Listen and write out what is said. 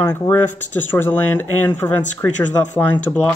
Rift destroys a land and prevents creatures without flying to block.